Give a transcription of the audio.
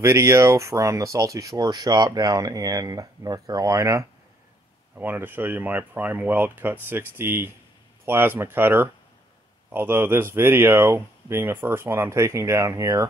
Video from the Salty Shore shop down in North Carolina. I wanted to show you my PrimeWeld Cut 60 plasma cutter. Although this video, being the first one I'm taking down here,